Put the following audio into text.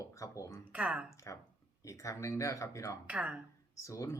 ครับผม ค่ะ ครับ อีกครั้งหนึ่งเด้อครับพี่น้อง ค่ะ 0